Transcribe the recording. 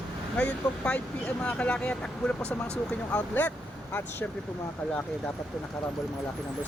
Ngayon po 5 PM mga kalaki, at takbo na po sa mga suki yung outlet. At syempre po mga kalaki, dapat po nakarambol mga lucky numbers.